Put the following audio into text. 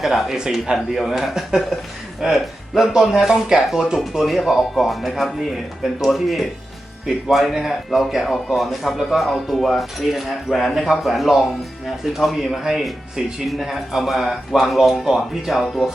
กระดาษ A4 แผ่นเดียวนะฮะ เริ่มต้นฮะต้องแกะตัวจุกตัวนี้ออกก่อนนะครับ นี่เป็นตัวที่ปิดไว้นะฮะเราแกะออกก่อนนะครับ แล้วก็เอาตัวนี่นะฮะแหวนนะครับแหวนรองนะฮะซึ่งเขามีมาให้ 4 ชิ้นนะฮะเอามาวางรองก่อนที่จะเอาตัว